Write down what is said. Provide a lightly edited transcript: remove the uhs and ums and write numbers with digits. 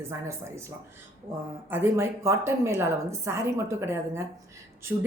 Designer சாரீஸ்லாம். அதே மாதிரி காட்டன் மேலால் வந்து சாரீ மட்டும் கிடையாதுங்க. சுடி.